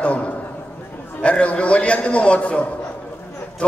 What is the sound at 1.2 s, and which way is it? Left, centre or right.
A man's voice, left.